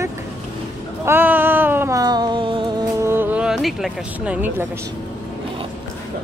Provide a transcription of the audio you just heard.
Allemaal niet lekkers. Nee, niet lekkers.